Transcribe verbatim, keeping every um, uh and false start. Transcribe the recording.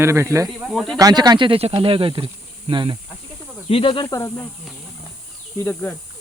भेटले. कांचे कांचे त्याच्या खाली आहे काहीतरी. नाही नाही. ही दगड परत नाही, ही दगड.